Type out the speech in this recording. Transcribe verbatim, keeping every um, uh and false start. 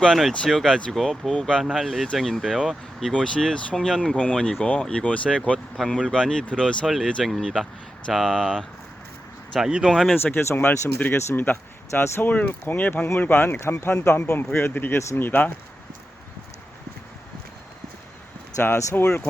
관을 지어가지고 보관할 예정인데요. 이곳이 송현공원이고 이곳에 곧 박물관이 들어설 예정입니다. 자, 자 이동하면서 계속 말씀드리겠습니다. 자, 서울공예박물관 간판도 한번 보여드리겠습니다. 자, 서울.